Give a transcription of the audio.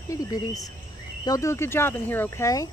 Itty bitties. Y'all do a good job in here, okay?